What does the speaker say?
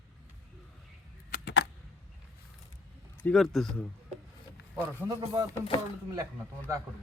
কি করতেছো? পড়ো সুন্দর করে, তুমি পড়লে তুমি লেখো না, তোমার যা করবো।